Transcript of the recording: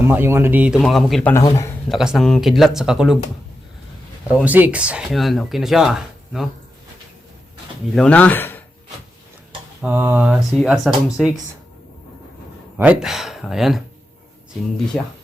Tama yung ano dito mga kamukil, panahon. Lakas ng kidlat sa kakulog. Room 6. Yan, okay na siya, no? Ilaw na. CR sa room 6. Right. Ayan. Sindi siya.